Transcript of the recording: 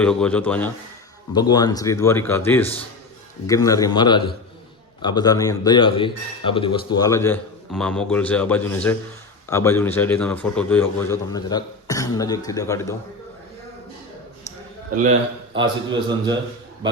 શકો છો તો અહીંયા ભગવાન શ્રી દ્વારિકાધીશ ગિરનારી મહારાજ, આ બધાની દયાથી આ બધી વસ્તુ હાલે છે. માં મોગલ છે, આ બાજુની છે. આ બાજુની સાઈડે તમે ફોટો જોઈ શકો છો, તમને જરાક નજીકથી દેખાડી દઉં. એટલે આ સિચ્યુએશન છે.